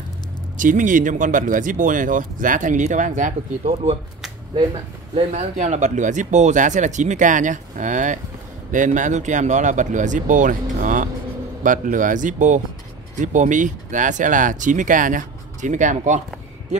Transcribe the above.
90.000 cho một con bật lửa Zippo này thôi. Giá thanh lý cho bác giá cực kỳ tốt luôn. Lên mã giúp cho em là bật lửa Zippo, giá sẽ là 90k nhá. Đấy. Lên mã giúp cho em đó là bật lửa Zippo này. Đó. Bật lửa Zippo, Zippo Mỹ, giá sẽ là 90k nhá. 90k một con. Tiếp.